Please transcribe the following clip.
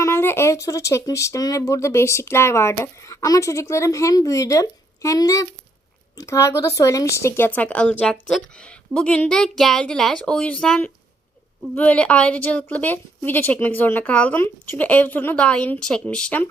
Normalde ev turu çekmiştim ve burada beşikler vardı. Ama çocuklarım hem büyüdü hem de kargoda söylemiştik yatak alacaktık. Bugün de geldiler. O yüzden böyle ayrıcalıklı bir video çekmek zorunda kaldım. Çünkü ev turunu daha yeni çekmiştim.